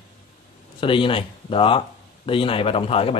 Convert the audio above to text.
Sẽ đi như này. Đó, đi như này và đồng thời các bạn.